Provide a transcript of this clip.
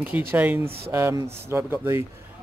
Keychains, so like we've got the